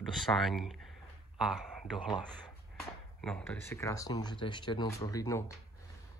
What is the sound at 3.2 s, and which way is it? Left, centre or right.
Speech, centre.